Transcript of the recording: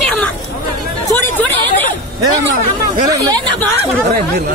చూడు చూడు, ఏంది? ఏందమ్మా?